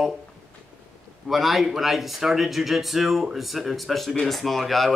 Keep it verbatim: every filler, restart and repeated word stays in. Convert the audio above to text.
When I when I started jiu-jitsu, especially being a smaller guy,